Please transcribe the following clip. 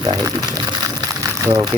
Biyahe dito. So,